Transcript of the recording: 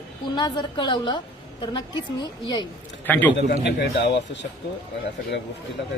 पुन्हा जर कळवलं तर नक्कीच मी येईल. Thank you. विरोधकांचा काही डाव असू शकतो या सगळ्या गोष्टीला काही.